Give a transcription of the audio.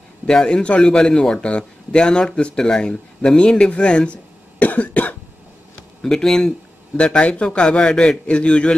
They are insoluble in water. They are not crystalline. The main difference between the types of carbohydrate is usually